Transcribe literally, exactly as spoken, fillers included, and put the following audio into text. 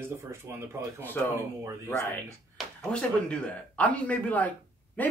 Is the first one. They'll probably come up So, twenty more of these right. things. I wish they wouldn't do that. I need maybe like.